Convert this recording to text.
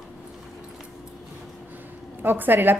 ఒకసారి ఇలా